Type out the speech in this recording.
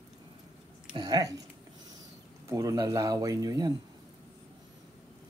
Ay, puro nalaway nyo yan.